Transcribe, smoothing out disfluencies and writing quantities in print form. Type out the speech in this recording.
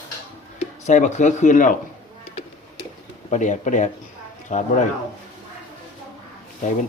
ใส่บักเขือคืนแล้ว ปลาแดก ปลาแดก ขาดบ่ได้ ใส่เป็น